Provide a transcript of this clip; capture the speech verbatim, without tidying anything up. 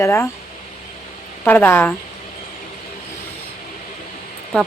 కదా, పడదా?